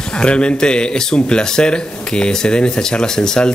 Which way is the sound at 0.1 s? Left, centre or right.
Centre.